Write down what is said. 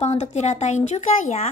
Untuk diratain juga ya.